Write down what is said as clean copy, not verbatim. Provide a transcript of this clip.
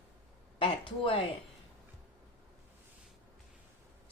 แปดถ้วย